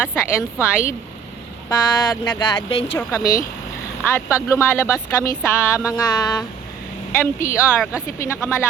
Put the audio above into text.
Sa N5 pag nag-adventure kami at pag lumalabas kami sa mga MTR kasi pinakamalapit.